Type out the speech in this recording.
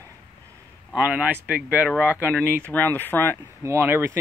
On a nice big bed of rock underneath around the front. We want everything.